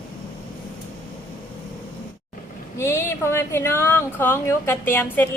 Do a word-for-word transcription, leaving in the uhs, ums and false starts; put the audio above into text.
นี่พ่อแม่พี่น้องของยุกกระเตรียมเสร็จ